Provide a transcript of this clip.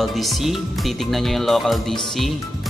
Disk C. Titignan nyo yung local disk C.